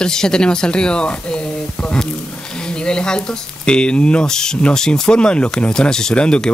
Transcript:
Si ya tenemos el río con niveles altos. Nos informan los que nos están asesorando que